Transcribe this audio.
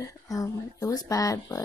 It was bad, but.